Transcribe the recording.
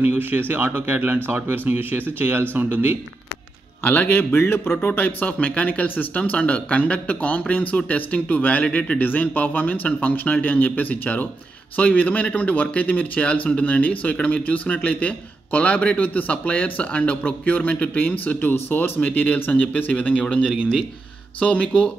Use చేసి, AutoCAD లాంటి సాఫ్ట్వేర్స్ని use చేసి చేయాల్సి ఉంటుంది. అలాగే build prototypes of mechanical systems and conduct comprehensive testing to validate design performance and functionality అని చెప్పేసి ఇచ్చారు. సో ఈ విధమైనటువంటి వర్క్ అయితే మీరు చేయాల్సి ఉంటుందండి. సో ఇక్కడ మీరు చూసుకున్నట్లయితే collaborate with suppliers and procurement teams to source materials అని చెప్పేసి ఈ విధంగా ఇవ్వడం జరిగింది. సో మీకు